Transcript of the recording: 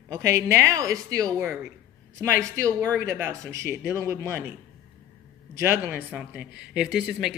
Okay, now it's still worried. Somebody's still worried about some shit, dealing with money, juggling something. If this is making